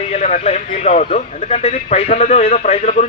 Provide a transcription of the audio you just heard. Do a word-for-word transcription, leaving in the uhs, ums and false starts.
ఇయ్యలేరు, అట్లా ఏం ఫీల్ కావద్దు. ఎందుకంటే ఇది పైసలదో ఏదో ప్రైజ్ల గురించి.